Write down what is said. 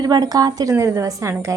ഒരുപാട് കാത്തിരുന്നൊരു ദിവസമാണ്.